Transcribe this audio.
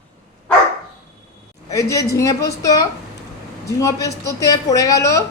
এই যে ঝিঙে পোস্ত, ঝিঙে পোস্ততে পড়ে গেল।